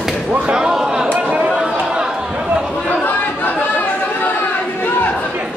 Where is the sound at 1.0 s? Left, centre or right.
Right.